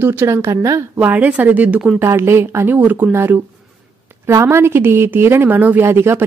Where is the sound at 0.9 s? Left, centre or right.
Right.